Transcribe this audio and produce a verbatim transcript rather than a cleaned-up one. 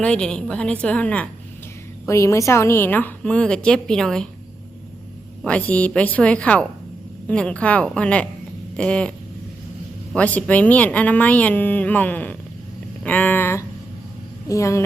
เลยเดี๋ยวนี้บ่ทันได้ช่วยเฮาน่ะ พอดีมื้อเช้านี่เนาะมือก็เจ็บพี่น้องเอ้ย ว่าสิไปช่วยข้าว หนึ่งข้าวอันแหละแต่ ว่าสิไปเมียนอนามัยอันหม่อง อ่า อิหยัง